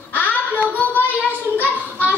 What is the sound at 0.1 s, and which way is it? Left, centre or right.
Child singing, left.